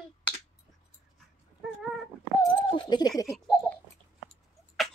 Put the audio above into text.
ଦେଖି, ଦେଖି, ଦେଖି।